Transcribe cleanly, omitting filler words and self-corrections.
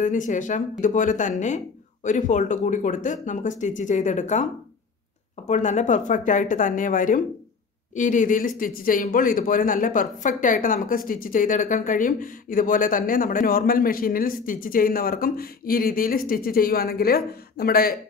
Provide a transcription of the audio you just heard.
അതിനുശേഷം ഇതുപോലെ തന്നെ ഒരു ഫോൾഡ് കൂടി കൊടുത്ത് നമുക്ക് സ്റ്റിച്ച് ചെയ്തെടുക്കാം. അപ്പോൾ നല്ല പെർഫെക്റ്റ് ആയിട്ട് തന്നെ വരും. ഈ രീതിയിൽ സ്റ്റിച്ച് ചെയ്യുമ്പോൾ ഇതുപോലെ നല്ല പെർഫെക്റ്റ് ആയിട്ട് നമുക്ക് സ്റ്റിച്ച് ചെയ്തെടുക്കാൻ കഴിയും. ഇതുപോലെ തന്നെ നമ്മുടെ നോർമൽ മെഷീനിൽ സ്റ്റിച്ച് ചെയ്യുന്നവർക്കും ഈ രീതിയിൽ സ്റ്റിച്ച് ചെയ്യുവാണെങ്കിൽ നമ്മുടെ